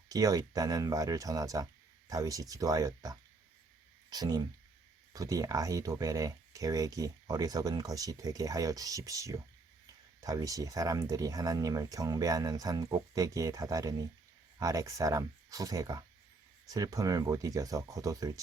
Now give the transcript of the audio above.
끼어 있다는 말을 전하자 다윗이 기도하였다. 주님, 부디 아히도벨의 계획이 어리석은 것이 되게 하여 주십시오. 다윗이 사람들이 하나님을 경배하는 산 꼭대기에 다다르니 아렉 사람 후새가 슬픔을 못 이겨서 겉옷을